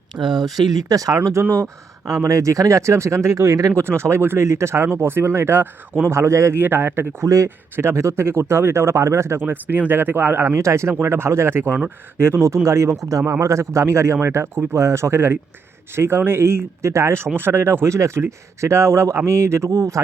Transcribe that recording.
সেই লিকটা সারানোর জন্য মানে যেখানে যাচ্ছিলাম সেখান থেকে কেউ এন্টারটেন করছিল না। সবাই বলছিলো এই লিকটা সারানো পসিবল না, এটা কোনো ভালো জায়গায় গিয়ে টায়ারটাকে খুলে সেটা ভেতর থেকে করতে হবে, যেটা ওরা পারবে না, সেটা কোনো এক্সপিরিয়েন্স জায়গা থেকে। আর আমিও চাইছিলাম কোনো একটা ভালো জায়গা থেকে করানোর, যেহেতু নতুন গাড়ি এবং খুব দাম, আমার কাছে খুব দামি গাড়ি, আমার এটা খুবই শখের গাড়ি। সেই কারণে এই যে টায়ারের সমস্যাটা যেটা হয়েছিলো অ্যাকচুয়ালি, সেটা ওরা আমি যেটুকু।